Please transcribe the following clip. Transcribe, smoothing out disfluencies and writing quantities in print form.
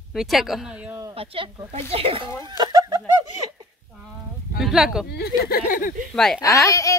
Mi checo. Bueno, yo... Pacheco. Pacheco. Mi flaco. Vaya, ajá.